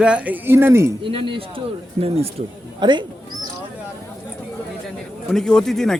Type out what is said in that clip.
Inani, Inani store. Inani store. আরে উনি কি অতিথি নাকি?